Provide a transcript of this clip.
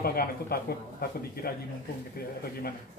Apakah itu takut takut dikira aji mumpung gitu ya atau gimana?